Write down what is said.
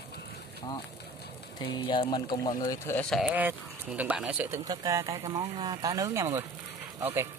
Đó. Thì giờ mình cùng mọi người sẽ cùng từng bạn nữa sẽ thưởng thức cái món cá nướng nha mọi người. Ok.